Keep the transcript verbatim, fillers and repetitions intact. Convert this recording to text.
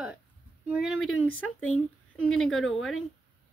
But we're gonna be doing something. I'm gonna go to a wedding.